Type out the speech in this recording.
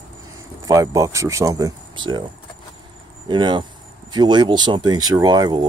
$5 or something. So, you know, if you label something survival